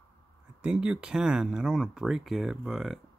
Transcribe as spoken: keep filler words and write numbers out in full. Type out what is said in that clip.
I think you can. I don't want to break it, but.